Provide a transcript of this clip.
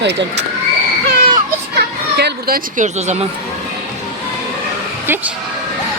Canım. Gel buradan çıkıyoruz o zaman. Geç.